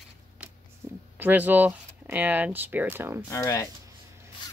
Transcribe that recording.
Drizzile, and Spiritomb. All right.